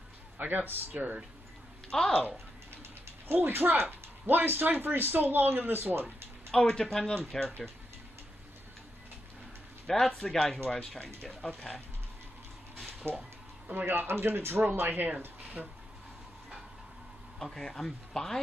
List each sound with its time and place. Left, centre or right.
0.4 s speech: right
1.9 s speech: centre
2.2 s a sound: right
3.3 s speech: right
6.5 s speech: centre
9.8 s speech: centre
13.0 s speech: right
17.4 s speech: centre